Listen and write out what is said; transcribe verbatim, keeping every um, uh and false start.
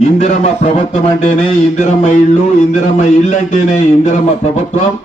ఇందిరమ్మ ప్రభుత్వం అంటేనే ఇందిరమ్మ ఇల్లు, ఇందిరమ్మ ఇల్లు అంటేనే ఇందిరమ్మ ప్రభుత్వం.